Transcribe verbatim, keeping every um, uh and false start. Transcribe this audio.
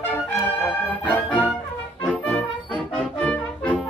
(no speech)